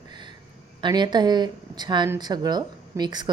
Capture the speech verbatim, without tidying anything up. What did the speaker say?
आणि आता हे छान सगळं मिक्स.